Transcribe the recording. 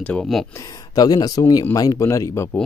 Jawamo. Da·ode na·song mine-ona re·babo.